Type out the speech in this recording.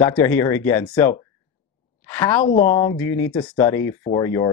Dr. Ahyari again. So how long do you need to study for your